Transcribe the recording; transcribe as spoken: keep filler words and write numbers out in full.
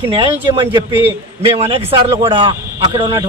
న్యాయం చేయమని చెప్పి మేము అనేక సార్లు కూడా అక్కడ ఉన్నటువంటి.